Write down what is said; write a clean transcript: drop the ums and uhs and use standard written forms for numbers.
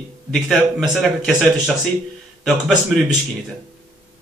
Dikte meseleka kesayetê şexsî da ku bes mirovî bişkînîtin.